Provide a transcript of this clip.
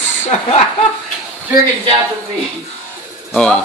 Drinking Japanese. Oh.